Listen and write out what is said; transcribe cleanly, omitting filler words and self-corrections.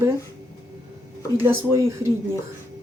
І для своїх рідних.